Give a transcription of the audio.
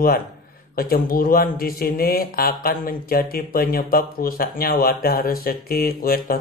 Kecemburuan di sini akan menjadi penyebab rusaknya wadah rezeki weton.